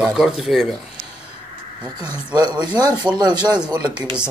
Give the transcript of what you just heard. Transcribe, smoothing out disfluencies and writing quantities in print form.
فكرت في إيه بقى؟ مش عارف والله، مش عارف أقول لك إيه. بس.